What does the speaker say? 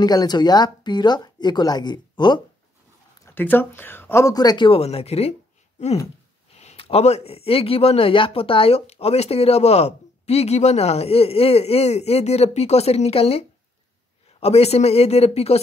निकाल्ने छौँ F, P र ए को लागि हो, ठिक छ। अब कुरा के भयो भन्दाखेरि अब ए गिभन एफ पत्ता आयो। अब यस्तै गरी अब पी गिभन ए दिएर पी कसरी निकाल्ने? अब यसैमा ए दिएर पी कसरी।